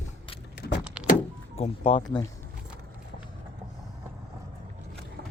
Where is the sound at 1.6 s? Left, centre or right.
Left.